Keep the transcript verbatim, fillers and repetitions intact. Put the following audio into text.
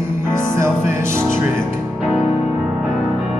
Selfish trick.